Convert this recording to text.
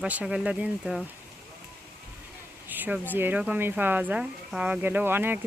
বর্ষাকালের দিন তো সবজি এরকমই পাওয়া যায়, পাওয়া গেলেও অনেক।